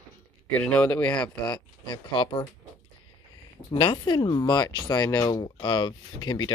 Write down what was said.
Good to know that we have that. I have copper. Nothing much that I know of can be done.